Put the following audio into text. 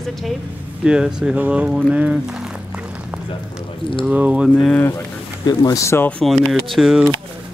Is it tape? Yeah, say hello on there. Is that for like Hello on there. Get myself on there too.